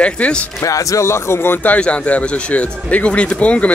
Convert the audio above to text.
Echt is. Maar ja, het is wel lachen om gewoon thuis aan te hebben, zo'n shirt. Ik hoef niet te pronken met.